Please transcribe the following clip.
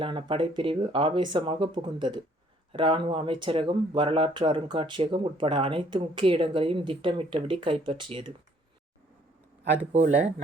படைப்பிரிவு ஆவேசமாக புகுந்தது. இராணுவ அமைச்சரகம், வரலாற்று அருங்காட்சியகம் உட்பட அனைத்து முக்கிய இடங்களையும் திட்டமிட்டபடி கைப்பற்றியது. அதுபோல.